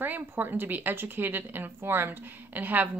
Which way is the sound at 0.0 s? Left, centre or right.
Right.